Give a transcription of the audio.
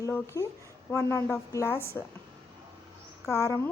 లోకి 1.5 గ్లాస్ కారము.